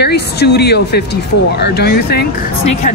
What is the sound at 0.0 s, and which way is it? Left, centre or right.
Speech, left.